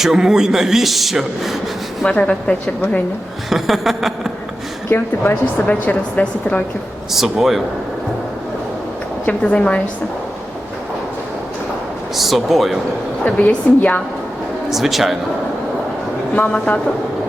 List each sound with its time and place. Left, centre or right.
0.0 s speech: centre
2.0 s a woman's voice: centre
3.5 s speech: centre
4.9 s a woman's voice: left
7.1 s speech: centre
9.2 s a woman's voice: centre
12.1 s speech: centre
13.2 s a woman's voice: left
14.7 s speech: centre
16.3 s a woman's voice: left